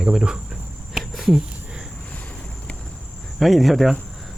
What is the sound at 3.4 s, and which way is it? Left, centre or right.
Speech, centre.